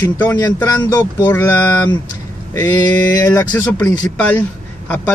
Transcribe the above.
Washingtonia, entrando por el acceso principal a